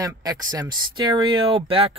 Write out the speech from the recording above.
XM stereo, back